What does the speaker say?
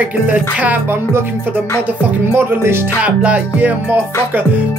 Regular tab, I'm looking for the motherfucking modelish tab, like yeah, motherfucker.